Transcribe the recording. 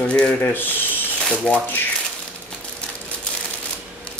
So here it is, the watch.